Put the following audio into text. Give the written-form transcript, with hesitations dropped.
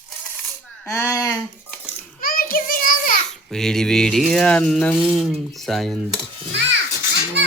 వేడి వేడి అన్నం సాయంత్రం.